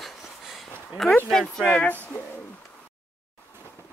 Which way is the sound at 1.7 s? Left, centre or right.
Left.